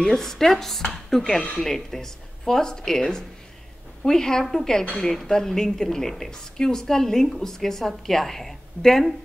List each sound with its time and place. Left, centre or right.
0.0 s a woman's voice: centre
0.8 s a sound: centre
1.6 s a woman's voice: centre